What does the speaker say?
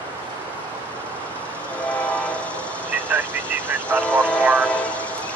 CSXBC, transport 4.